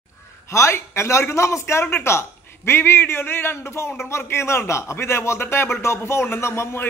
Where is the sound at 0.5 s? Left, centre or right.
Left.